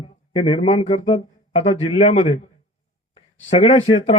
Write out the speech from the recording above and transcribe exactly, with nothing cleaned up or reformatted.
हे निर्माण करतात. आता जिल्ह्यामध्ये सगळ्या क्षेत्रात.